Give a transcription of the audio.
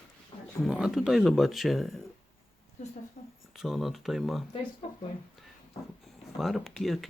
No a tutaj zobaczcie, co ona tutaj ma. Daj spokój. Farbki jakieś.